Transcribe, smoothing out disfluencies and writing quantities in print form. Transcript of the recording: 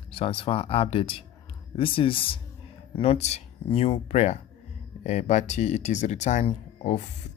Transfer update. This is not new player, but it is return of.